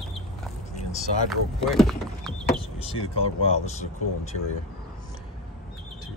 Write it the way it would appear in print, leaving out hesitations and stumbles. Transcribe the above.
The inside real quick, so you see the color. Wow, this is a cool interior.